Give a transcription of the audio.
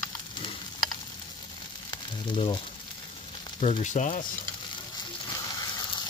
Add a little burger sauce.